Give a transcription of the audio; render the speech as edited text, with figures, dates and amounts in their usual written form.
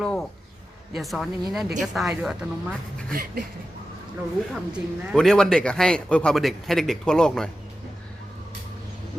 โลก อย่าสอนอย่างนี้นะเดี๋ยวก็ตายโดยอัตโนมัติ เรารู้ความจริงนะ วันนี้วันเด็กอะให้อวยพรวันเด็กให้เด็กๆทั่วโลกหน่อย